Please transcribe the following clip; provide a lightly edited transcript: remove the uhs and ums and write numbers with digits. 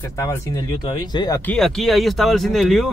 Que estaba el cine Liu todavía. Sí, aquí, ahí estaba el cine Liu.